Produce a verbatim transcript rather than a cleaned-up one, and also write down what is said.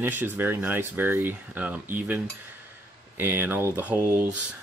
Finish is very nice, very um, even, and all of the holes.